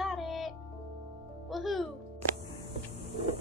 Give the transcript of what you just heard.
Got it! Woohoo!